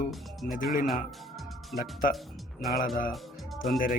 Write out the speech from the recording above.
ಮೆದುಳಿನ ರಕ್ತನಾಳದ ತೊಂದರೆ.